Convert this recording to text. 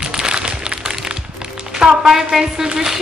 ต่อไปเป็นซูกุ